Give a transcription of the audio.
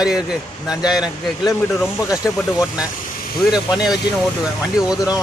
மாதிரி இருக்குது. இந்த 5000 கிலோமீட்டர் ரொம்ப கஷ்டப்பட்டு ஓட்டினேன். உயிரை பண்ணைய வச்சுன்னு ஓட்டுவேன். வண்டி ஓதுறோம்.